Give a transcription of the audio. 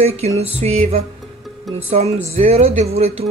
Ceux qui nous suivent, nous sommes heureux de vous retrouver.